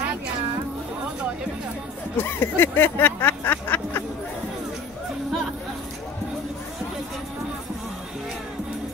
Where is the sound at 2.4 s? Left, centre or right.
Left.